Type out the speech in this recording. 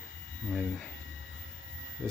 And